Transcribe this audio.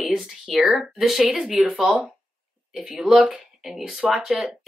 Here. The shade is beautiful. If you look and you swatch it.